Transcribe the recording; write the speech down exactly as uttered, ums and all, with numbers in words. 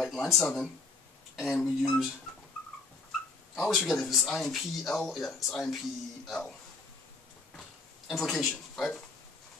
Line seven, and we use, I always forget if it's I M P L, yeah, it's I M P L. Implication, right?